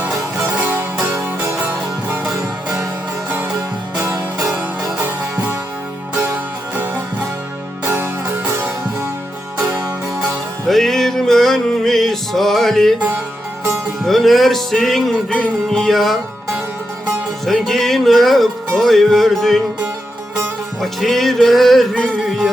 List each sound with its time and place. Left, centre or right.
0.3 s music: right
2.3 s music: right
4.0 s music: right
4.4 s music: right
10.7 s music: centre
14.1 s music: centre
17.4 s music: centre
20.8 s music: centre
21.9 s music: centre